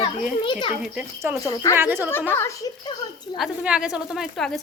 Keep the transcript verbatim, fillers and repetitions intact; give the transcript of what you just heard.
দিয়ে হেঁটে হেঁটে চলো চলো, তুমি আগে চলো তোমার। আচ্ছা তুমি আগে চলো, তোমার একটু আগে।